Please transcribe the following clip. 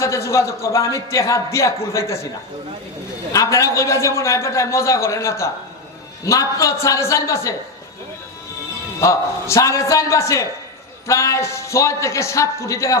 সাথে যোগাযোগ করবা, আমি টেহা দিয়া কুল পাইতেছি না। আপনারা কইবা যে মনে হয় বেটায় মজা করে না, তা মাত্র 4.5 মাসে, 4.5 মাসে প্রায় 6 থেকে 7 কোটি টাকা।